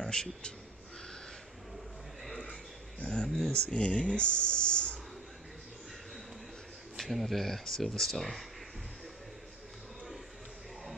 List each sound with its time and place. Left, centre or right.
0.0 s a man's voice: centre
3.0 s speech: left
3.3 s speech: centre
3.5 s speech: left
7.0 s speech: centre